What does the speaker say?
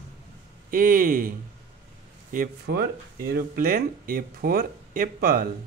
A for aeroplane, A for apple.